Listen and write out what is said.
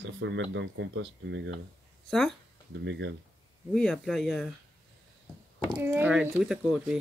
Ça, faut le mettre dans le compost de Mégal. Ça? De Mégal. Oui, il y a plein, il y a. Alright, we take out we.